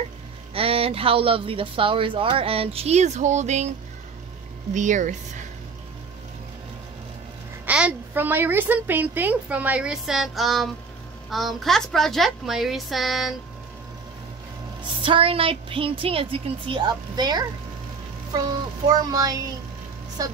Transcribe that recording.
And how lovely the flowers are, and she is holding the earth. And from my recent painting, from my recent class project, my recent Starry Night painting, as you can see up there, for my subject.